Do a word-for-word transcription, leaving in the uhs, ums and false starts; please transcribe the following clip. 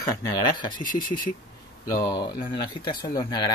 Nagarajas, sí, sí, sí, sí. Los, los naranjitas son los nagarajas.